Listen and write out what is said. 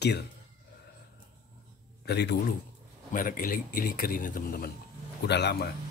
Dari dulu merek Illiger ini teman-teman, udah lama.